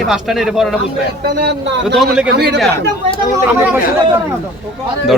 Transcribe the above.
পাঁচটা নেই, এটা পরে না বুঝবে। তো দম লেগে।